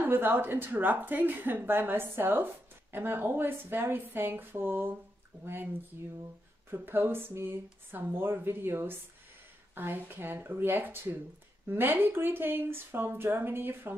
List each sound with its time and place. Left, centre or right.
0.0 s speech: right
6.7 s speech: right